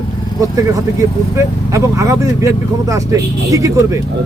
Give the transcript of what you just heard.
প্রত্যেকের হাতে গিয়ে পৌঁছবে এবং আগামী দিন বিএনপি ক্ষমতা আসলে কি কি করবে।